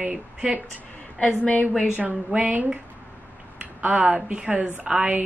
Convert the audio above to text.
I picked Esme Weijun Wang because I